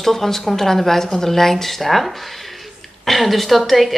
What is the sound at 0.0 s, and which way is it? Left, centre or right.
A woman's voice, centre.